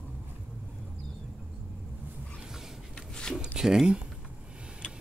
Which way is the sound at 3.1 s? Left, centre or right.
Centre.